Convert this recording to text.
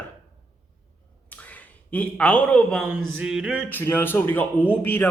이 out of bounds를 줄여서 우리가 OB라고.